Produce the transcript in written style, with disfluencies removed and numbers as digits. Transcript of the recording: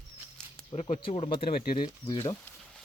ഒരു കൊച്ചു കുടുംബത്തിന് പറ്റിയൊരു വീടും.